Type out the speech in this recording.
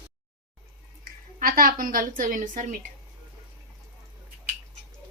आता आपण घालू चवीनुसार मीठ.